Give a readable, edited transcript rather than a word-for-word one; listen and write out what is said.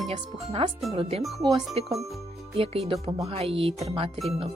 З пухнастим рудим хвостиком, який допомагає їй тримати рівновагу.